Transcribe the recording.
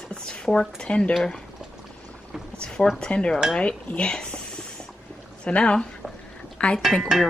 It's fork tender. It's fork tender, all right? Yes. So now I think we're